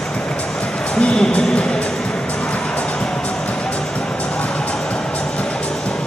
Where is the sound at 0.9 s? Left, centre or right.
Centre.